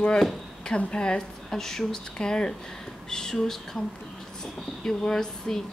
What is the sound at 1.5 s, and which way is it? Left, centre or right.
A woman's voice, centre.